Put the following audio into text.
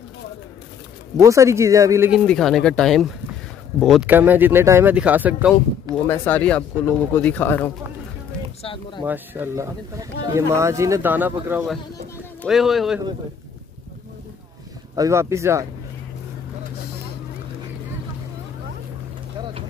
बहुत सारी चीज़ें अभी, लेकिन दिखाने का टाइम बहुत कम है। जितने टाइम मैं दिखा सकता हूँ वो मैं सारी आपको लोगों को दिखा रहा हूँ। माशाल्लाह ये माँ जी ने दाना पकड़ा हुआ है। ओए होए होए होए, अभी वापस जा।